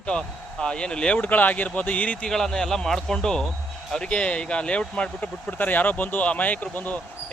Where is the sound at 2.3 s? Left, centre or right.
Centre.